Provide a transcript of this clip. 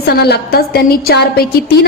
पोलिसांना लागताच त्यांनी 4 पैकी 3.